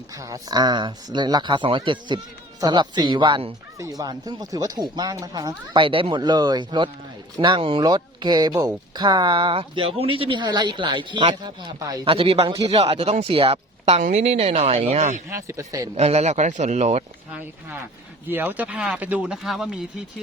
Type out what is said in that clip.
Pass ราคา 270สำหรับ 4 วัน 4 วัน ซึ่งถือว่าถูกมากนะคะ ไปได้หมดเลย รถ ใช่ นั่งรถ cable car เดี๋ยวพรุ่งนี้จะมีไฮไลท์อีกหลายที่นะคะพาไป อาจจะมีบางที่ที่เราอาจจะต้องเสียตังค์นิดๆหน่อยๆอย่างเงี้ย ลดอีก50% เออแล้วเราก็ได้ส่วนลด ใช่ค่ะ เดี๋ยวจะพาไปดูนะคะว่ามีที่เที่ยว